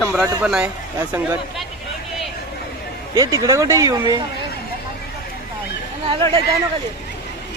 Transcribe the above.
सम्राट पण आहे या संकट. हे तिकडे कुठे येऊ मी?